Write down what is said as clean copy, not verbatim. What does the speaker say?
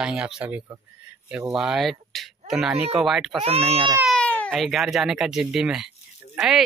आएंगे आप सभी को। एक वाइट, तो नानी को वाइट पसंद नहीं आ रहा है, घर जाने का जिद्दी में।